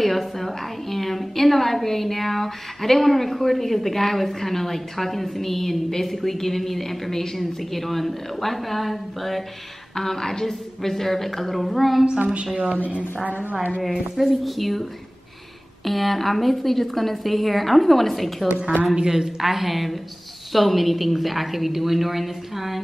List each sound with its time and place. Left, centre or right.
0.0 s a woman's voice: centre
9.9 s a woman's voice: centre
12.7 s speech: right
13.6 s speech: right
13.8 s a woman's voice: centre
19.0 s a woman's voice: centre
19.4 s a woman's voice: centre